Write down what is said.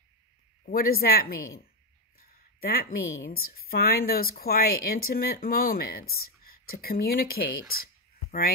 What does that mean? That means find those quiet, intimate moments to communicate, right?